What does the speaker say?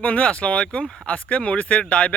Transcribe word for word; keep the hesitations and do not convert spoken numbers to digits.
বন্ধু, আসসালামু আলাইকুম। আজকে মরিচের ডাইব্যাক।